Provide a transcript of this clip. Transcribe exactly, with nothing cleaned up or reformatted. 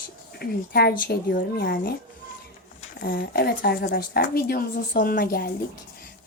Tercih ediyorum yani. Ee, Evet arkadaşlar, videomuzun sonuna geldik.